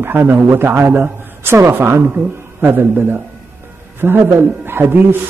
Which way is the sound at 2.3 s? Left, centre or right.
Right.